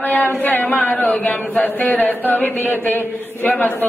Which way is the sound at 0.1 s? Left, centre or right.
Left.